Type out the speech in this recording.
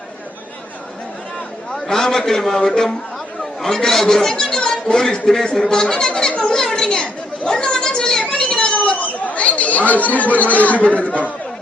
நாமக்கல் மாவட்டம் மங்களாபுரம் போலீஸ் தினேஷ் சார்பாக உள்ள விடுறீங்க. ஒண்ணு ஒண்ணா சொல்லி எப்ப நீங்க நாங்க மாடு சூப்பர் மாடு வெற்றி பெற்றிருப்பான்.